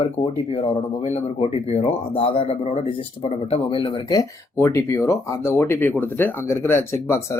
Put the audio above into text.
OTP வரும், அவரோட mobile நம்பருக்கு ஓடிபி வரும். அந்த ஆதார் நம்பரோட ரிஜிஸ்டர் பண்ணப்பட்ட மொபைல் நம்பருக்கு ஓடிபி வரும். அந்த ஓடிபியை கொடுத்துட்டு அங்கே இருக்கிற செக் பாக்ஸ்,